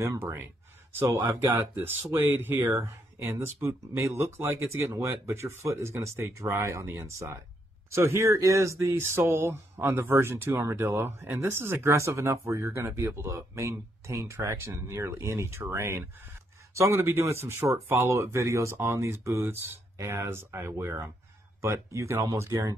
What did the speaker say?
Membrane. So I've got this suede here, and this boot may look like it's getting wet, but your foot is going to stay dry on the inside. So here is the sole on the version 2 Armordillo, and this is aggressive enough where you're going to be able to maintain traction in nearly any terrain. So I'm going to be doing some short follow-up videos on these boots as I wear them, but you can almost guarantee